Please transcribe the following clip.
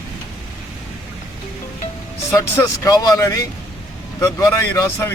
Success కావాలని, తద్వారా ఈ రాష్ట్రానికి.